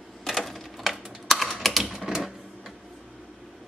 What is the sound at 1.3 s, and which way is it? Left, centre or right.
Typing, centre.